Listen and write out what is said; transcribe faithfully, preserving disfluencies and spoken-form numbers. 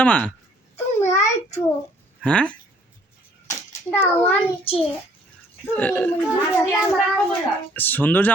জামা? তুমি আইছো। হ্যাঁ। দাও আনছে। সুন্দর জামা।